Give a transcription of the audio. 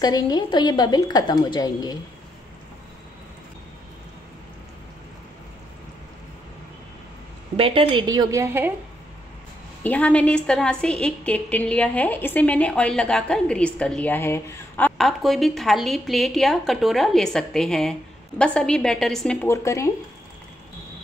करेंगे तो ये बबल ख़त्म हो जाएंगे। बैटर रेडी हो गया है। यहाँ मैंने इस तरह से एक केक टिन लिया है, इसे मैंने ऑयल लगाकर ग्रीस कर लिया है। आप कोई भी थाली, प्लेट या कटोरा ले सकते हैं। बस अब ये बैटर इसमें पोर करें।